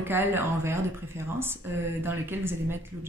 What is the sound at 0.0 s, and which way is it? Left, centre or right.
A woman's voice, centre.